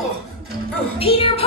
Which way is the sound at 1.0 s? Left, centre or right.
Centre.